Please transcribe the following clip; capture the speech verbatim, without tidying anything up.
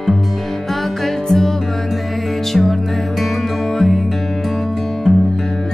Окольцованной черной луной.